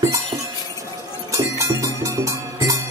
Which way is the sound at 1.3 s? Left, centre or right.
Right.